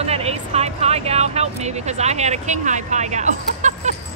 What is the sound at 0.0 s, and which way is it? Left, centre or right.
Speech, centre.